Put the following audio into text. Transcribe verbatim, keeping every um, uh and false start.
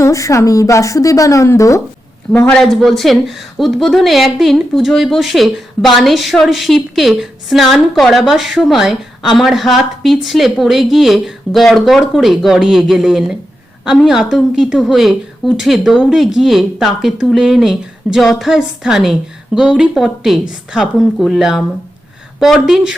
স্বামী বাসুদেবানন্দ মহারাজ বলছেন, উদ্বোধনে একদিন পুজোয় বসে বানেশ্বর শিবকে স্নান করাবার সময় আমার হাত পিছলে পড়ে গিয়ে গড়গড় করে গড়িয়ে গেলেন। আমি আতঙ্কিত হয়ে উঠে দৌড়ে গিয়ে তাকে তুলে এনে যথাস্থানে গৌরীপট্টে স্থাপন করলাম। পরদিন।